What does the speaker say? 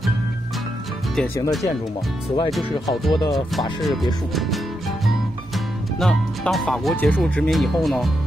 典型的建筑嘛。此外就是好多的法式别墅。那当法国结束殖民以后呢？